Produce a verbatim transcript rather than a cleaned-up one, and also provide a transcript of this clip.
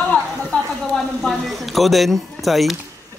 Magpapagawa ng banner sa Ikaw din, Sai.